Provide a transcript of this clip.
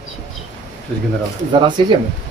Cześć generał. Zaraz jedziemy.